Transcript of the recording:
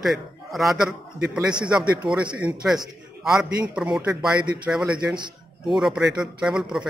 Rather, the places of the tourist interest are being promoted by the travel agents, tour operator, travel professionals.